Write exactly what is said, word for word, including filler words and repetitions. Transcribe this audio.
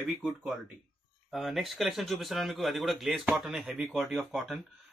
Heavy good quality. Next collection చూపిస్తున్నాను మీకు. అది కూడా glaze cotton, heavy quality of cotton.